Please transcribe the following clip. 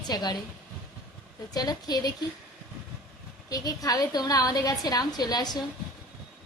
ইচ্ছা করে। তো চলো খেয়ে দেখি, কে কে খাবে তোমরা আমাদের কাছে আম চলে আসো।